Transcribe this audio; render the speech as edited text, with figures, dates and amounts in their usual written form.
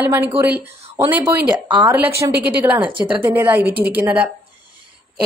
മണിക്കൂറിൽ 1.6 ലക്ഷം ടിക്കറ്റുകളാണ് ചിത്രത്തിന്റേതായി വിറ്റിരിക്കുന്നത്.